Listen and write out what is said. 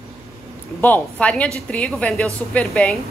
Bom, farinha de trigo vendeu super bem.